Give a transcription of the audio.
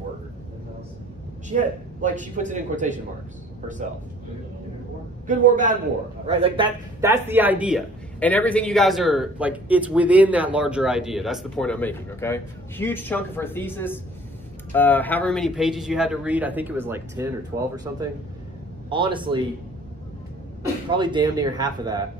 Word. She had, like, she puts it in quotation marks herself. Good war, bad war, right? Like that's the idea. And everything you guys are, like, it's within that larger idea. That's the point I'm making, okay? Huge chunk of her thesis. However many pages you had to read, I think it was like 10 or 12 or something. Honestly, probably damn near half of that.